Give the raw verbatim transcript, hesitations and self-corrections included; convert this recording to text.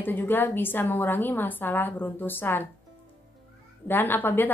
Itu juga bisa mengurangi masalah beruntusan. Dan apabila